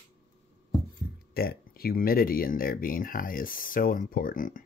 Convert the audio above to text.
That humidity in there being high is so important.